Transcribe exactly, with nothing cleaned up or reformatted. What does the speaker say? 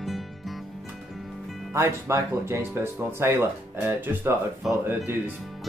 Hi, just Michael at James Personal Tailor. Uh, just thought I'd follow, uh, do this quick.